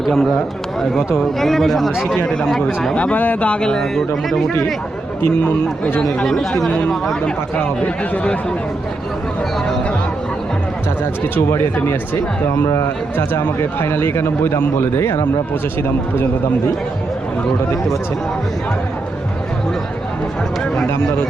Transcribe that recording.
আমরা গত বুধবারে আমরা সিটি হাটে দাম করেছিলাম। গরুটা মোটামুটি 3 মণ ওজনের গরু, 3 মণ একদম পাকা হবে। চাচা আজকে চৌবাড়িয়াতে নিয়ে আসছে। তো আমরা চাচা আমাকে ফাইনালি 91 দাম বলে দেয়, আর আমরা 85 দাম পর্যন্ত দাম দিই। গরুটা দেখতে পাচ্ছেন, দাম দর।